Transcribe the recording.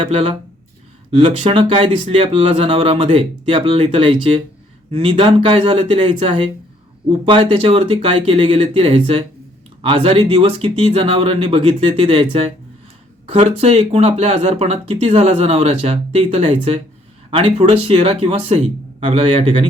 आपल्याला लक्षणं काय दिसली आपल्याला जनावरांमध्ये ते आपल्याला इथं लिहायचे. निदान काय झालं ते लिहायचं आहे. उपाय त्याच्यावरती काय केले गेले ते लिहायचं आहे. आजारी दिवस किती जनावरांनी बघितले ते द्यायचं आहे. खर्च एकूण आपल्या आजारपणात किती झाला जनावराच्या ते इथं लिहायचं आहे. आणि पुढं शेरा किंवा सही आपल्याला या ठिकाणी.